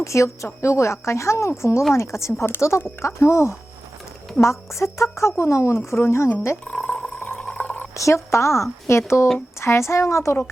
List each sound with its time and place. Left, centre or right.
0.0 s a woman's voice: left
6.7 s a sound: centre
7.3 s water: left
7.9 s a woman's voice: left